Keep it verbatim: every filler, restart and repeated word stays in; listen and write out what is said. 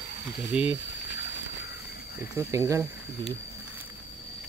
Jadi itu tinggal di.